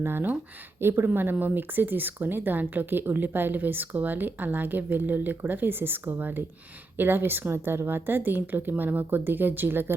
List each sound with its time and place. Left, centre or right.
0.0 s speech: right